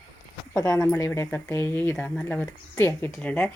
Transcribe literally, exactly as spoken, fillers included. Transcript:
അപ്പോൾ അതാ നമ്മളിവിടെയൊക്കെ കഴുകി ഇതാ നല്ല വൃത്തിയാക്കിയിട്ടിട്ടുണ്ട്.